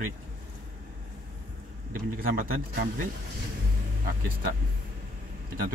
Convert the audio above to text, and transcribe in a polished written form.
Brake. Dia punya keselamatan, tekan brake. Okey, start. Macam tu.